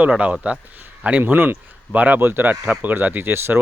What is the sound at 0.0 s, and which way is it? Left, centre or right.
Speech, right.